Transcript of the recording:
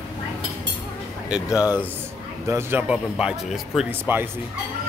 It does jump up and bite you. It's pretty spicy.